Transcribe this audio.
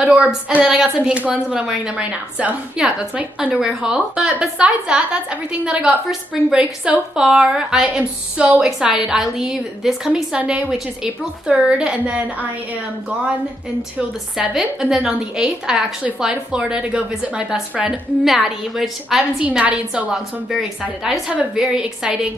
Adorbs. And then I got some pink ones, but I'm wearing them right now. So yeah, that's my underwear haul. But besides that, that's everything that I got for spring break so far. I am so excited. I leave this coming Sunday, which is April 3rd, and then I am gone until the 7th. And then on the 8th, I actually fly to Florida to go visit my best friend, Maddie, which I haven't seen Maddie in so long, so I'm very excited. I just have a very exciting